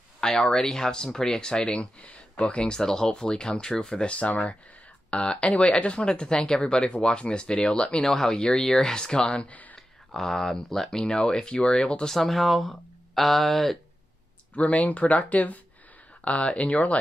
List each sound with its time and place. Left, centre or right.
0.2 s speech: centre
1.8 s speech: left
8.0 s speech: centre
10.1 s speech: centre
12.1 s speech: centre
14.5 s speech: left